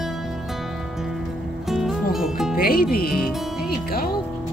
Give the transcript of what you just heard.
Oh, good baby. There you go.